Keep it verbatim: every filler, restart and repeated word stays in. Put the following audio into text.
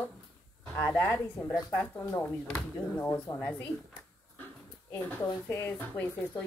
Arar y sembrar pasto, no, mis bolsillos no son así. Entonces, pues estoy